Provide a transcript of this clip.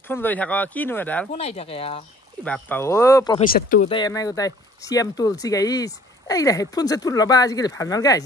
Phone লৈ থাক, কিনো এডাল? ফোন আহি থাকে। বাপ্পা অ' প্ৰফেচাৰটো গোটাই এনে গোটাই CM টো ওলছি গাইছ। এইগিলা হেডফোন চেডফোন ল'বা আজিকালি ভাল নালগা।